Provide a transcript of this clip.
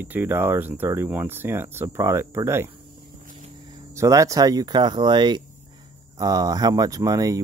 $2.31 of product per day. So that's how you calculate how much money you